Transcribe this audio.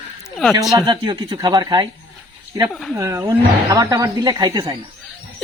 শেওলা জাতীয় কিছু খাবার খায়। এরা অন্য খাবার টাবার দিলে খাইতে চায় না।